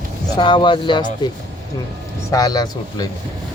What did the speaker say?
6 वाजले असतील. 6ला सुटलोय मी.